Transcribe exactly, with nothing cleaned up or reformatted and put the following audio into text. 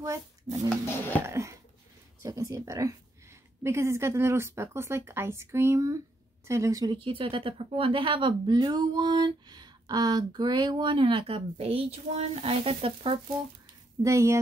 With. Let me move it so you can see it better, because it's got the little speckles like ice cream, so it looks really cute. So I got the purple one. They have a blue one, a gray one, and like a beige one. I got the purple, the yellow.